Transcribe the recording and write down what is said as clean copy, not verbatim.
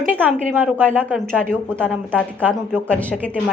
ચૂંટણી કામગીરીમાં રોકાયેલા કર્મચારીઓ પોતાના મતાધિકારનો ઉપયોગ કરી શકે તે.